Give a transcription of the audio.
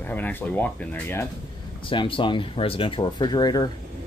I haven't actually walked in there yet. Samsung residential refrigerator.